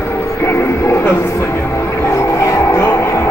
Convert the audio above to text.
I was just like, can't go.